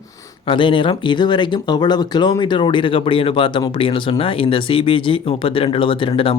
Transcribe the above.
அதே நேரம் இதுவரைக்கும் எவ்வளவு கிலோமீட்டர் ஓடி இருக்கு அப்படின்னு பார்த்தோம் அப்படின்னு சொன்னால் இந்த CBG 3272.